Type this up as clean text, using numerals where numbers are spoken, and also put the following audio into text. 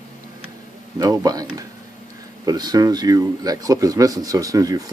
No bind. But as soon as you, that clip is missing, so as soon as you